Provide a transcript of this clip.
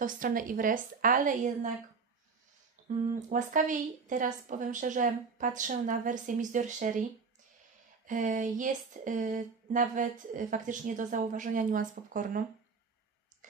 To w stronę Ivresse, ale jednak łaskawiej teraz, powiem szczerze, patrzę na wersję Miss Dior Sherry. Jest nawet faktycznie do zauważenia niuans popcornu.